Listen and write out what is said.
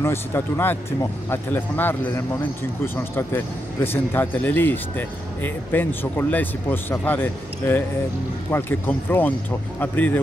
Non ho esitato un attimo a telefonarle nel momento in cui sono state presentate le liste e penso con lei si possa fare qualche confronto, aprire.